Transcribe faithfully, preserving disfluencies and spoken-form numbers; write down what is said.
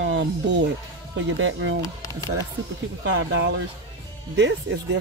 Um, board for your bedroom. And so that's super cute for five dollars. This is different.